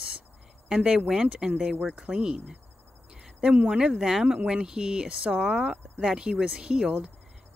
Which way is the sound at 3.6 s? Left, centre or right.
Centre.